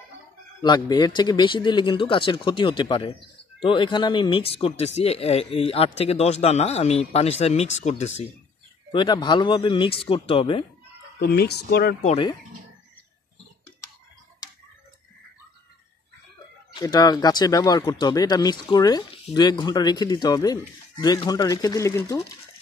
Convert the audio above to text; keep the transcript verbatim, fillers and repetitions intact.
লাগবে, এর থেকে বেশি দিলে কিন্তু গাছের ক্ষতি হতে পারে। তো এখানে আমি মিক্স করতেছি, এই আট থেকে দশ দানা আমি পানির সাথে মিক্স করতেছি। তো এটা ভালোভাবে মিক্স করতে হবে। তো মিক্স করার পরে এটা গাছে ব্যবহার করতে হবে। এটা মিক্স করে দু এক ঘন্টা রেখে দিতে হবে। দু এক ঘন্টা রেখে দিলে কিন্তু